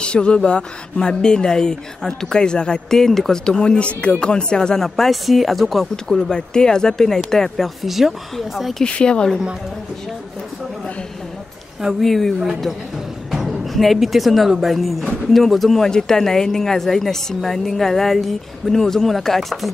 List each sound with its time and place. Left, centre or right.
0.0 s speech: centre
8.8 s speech: left
12.0 s speech: centre